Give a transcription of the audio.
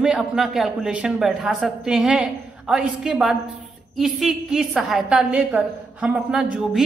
में अपना कैलकुलेशन बैठा सकते हैं और इसके बाद इसी की सहायता लेकर हम अपना जो भी।